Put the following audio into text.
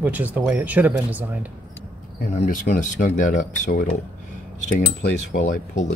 Which is the way it should have been designed. And I'm just going to snug that up so it'll stay in place while I pull the